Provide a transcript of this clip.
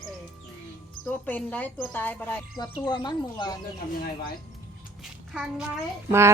ตัวเป็นได้ตัวตายบ่ได้กว่าตัวมั้งเมื่อวาน แล้วทำยังไงไว้ คังไว้ มา